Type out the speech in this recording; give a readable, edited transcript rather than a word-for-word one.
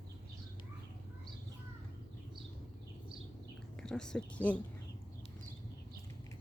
Красотінь.